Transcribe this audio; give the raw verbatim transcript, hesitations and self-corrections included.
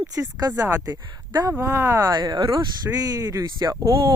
Сказати: давай, розширюйся, о.